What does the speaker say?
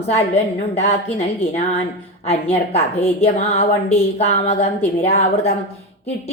സാൽവനുണ്ടാക്കി നൽകിനാൻ. അന്യർക്കഭേദ്യമാ വണ്ടി കാമകം തിമിരാവൃതം. കിട്ടി.